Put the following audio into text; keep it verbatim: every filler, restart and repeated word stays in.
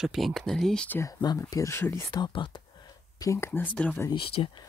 Przepiękne liście, mamy pierwszy listopad. Piękne, zdrowe liście.